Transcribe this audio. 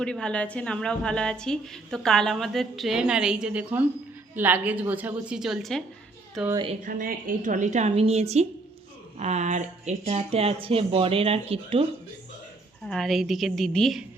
করি ভালো আছেন, আমরাও ভালো আছি। তো কাল আমাদের ট্রেন, আর এই যে দেখুন লাগেজ গোছাগুছি চলছে। তো এখানে এই ট্রলিটা আমি নিয়েছি, আর এটাতে আছে বরের আর কিট্টু, আর এইদিকে দিদি।